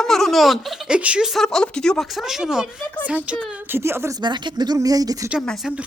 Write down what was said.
Var onun. Ekşiyi sarıp alıp gidiyor, baksana şunu. Sen çık. Kediyi alırız, merak etme, dur Mia'yı getireceğim ben, sen dur.